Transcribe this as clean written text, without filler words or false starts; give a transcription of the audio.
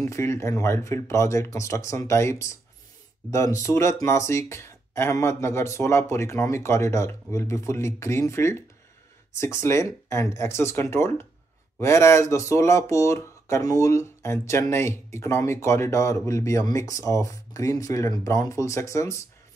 Greenfield and Whitefield project construction types. The Surat, Nasik, Ahmednagar, Solapur economic corridor will be fully greenfield, 6 lane and access controlled, whereas the Solapur, Kurnool and Chennai economic corridor will be a mix of greenfield and brownfield sections.